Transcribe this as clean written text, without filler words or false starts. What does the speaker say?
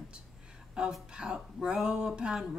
Of row upon